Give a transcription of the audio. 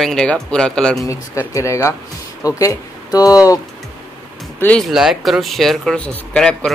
रहेगा, पूरा colour mix करके रहेगा। ओके, तो प्लीज़ लाइक करो, शेयर करो, सब्सक्राइब करो।